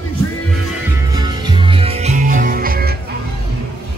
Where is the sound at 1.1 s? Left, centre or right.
Centre.